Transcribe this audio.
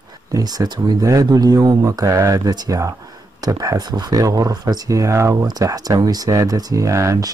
ليست وداد اليوم كعادتها، تبحث في غرفتها وتحت وسادتها عن.